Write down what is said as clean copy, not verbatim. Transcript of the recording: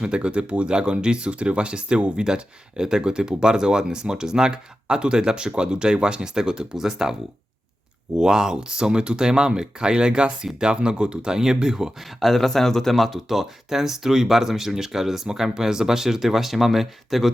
Tego typu Dragon Jitsu, który właśnie z tyłu widać tego typu bardzo ładny smoczy znak, a tutaj dla przykładu Jay właśnie z tego typu zestawu. Wow, co my tutaj mamy? Kai Legacy, dawno go tutaj nie było. Ale wracając do tematu, to ten strój bardzo mi się również kojarzy ze smokami, ponieważ zobaczcie, że tutaj właśnie mamy tego